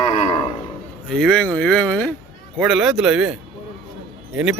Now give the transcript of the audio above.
ఇవేమి కోడెలా ఎద్దులా ఇవి? ఎన్ని?